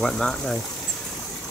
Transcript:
Went that day.